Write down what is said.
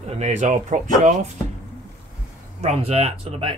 And there's our prop shaft. Runs out to the back.